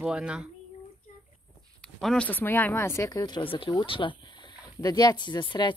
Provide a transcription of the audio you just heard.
Ono što smo ja i moja seka jutro zaključila, da djeci za sreću.